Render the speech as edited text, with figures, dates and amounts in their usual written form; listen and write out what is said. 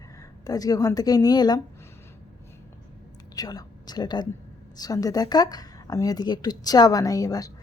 তো আজকে ওখান থেকেই নিয়ে এলাম। চলো ছেলেটা সন্ধে দেখাক, আমি ওদিকে একটু চা বানাই এবার।